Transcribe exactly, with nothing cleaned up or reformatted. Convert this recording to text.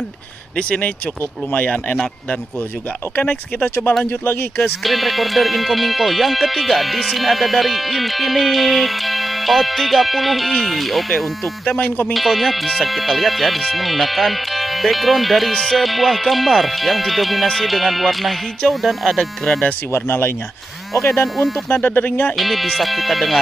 Di sini cukup lumayan enak dan cool juga. Oke, next kita coba lanjut lagi ke screen recorder incoming call yang ketiga. Di sini ada dari Infinix Hot tiga puluh i. Oke, untuk tema incoming call-nya bisa kita lihat ya, di sini menggunakan background dari sebuah gambar yang didominasi dengan warna hijau dan ada gradasi warna lainnya. Oke, dan untuk nada deringnya ini bisa kita dengar.